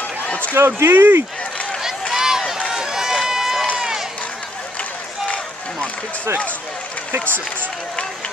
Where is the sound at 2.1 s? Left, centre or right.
Centre.